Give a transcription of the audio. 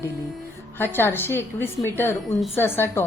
दिली. हा 421 मीटर उंच असा टॉवर.